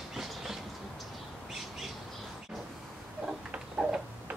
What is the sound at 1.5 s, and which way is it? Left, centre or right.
Bird, centre.